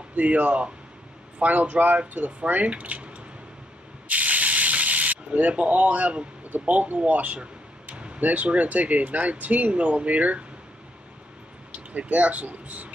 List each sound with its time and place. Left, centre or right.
0.1 s speech: right
4.1 s ratchet: right
5.5 s speech: right
12.0 s speech: right